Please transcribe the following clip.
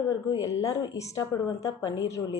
ವರೆಗೂ ಎಲ್ಲರೂ ಇಷ್ಟಪಡುವಂಥ ಪನ್ನೀರ್ ರೋಲ್.